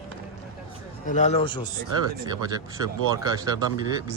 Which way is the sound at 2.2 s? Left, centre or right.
Centre.